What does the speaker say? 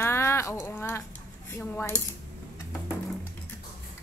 Ah, oo nga. Yung white.